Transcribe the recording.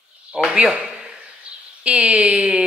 Obvio. Y